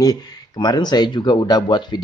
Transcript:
Kemarin saya juga udah buat video.